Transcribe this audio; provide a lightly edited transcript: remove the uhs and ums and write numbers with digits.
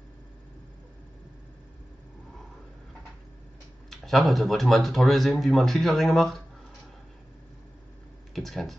Ja Leute, wollt ihr mal ein Tutorial sehen, wie man Shisha-Ringe macht? Gibt's keins.